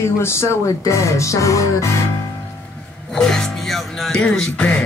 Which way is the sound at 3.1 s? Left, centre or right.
Centre.